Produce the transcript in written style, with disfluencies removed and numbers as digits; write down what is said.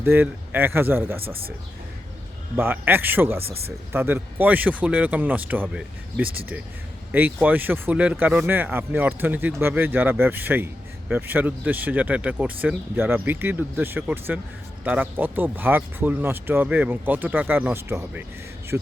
যাদের 1000 গাছ আছে বা 100 গাছ আছে, তাদের কয়শো ফুল এরকম নষ্ট হবে বৃষ্টিতে। এই কয়শো ফুলের কারণে আপনি অর্থনৈতিকভাবে যারা ব্যবসায়ী, ব্যবসার উদ্দেশ্যে যেটা এটা করছেন, যারা বিক্রির উদ্দেশ্যে করছেন, তারা কত ভাগ ফুল নষ্ট হবে এবং কত টাকা নষ্ট হবে।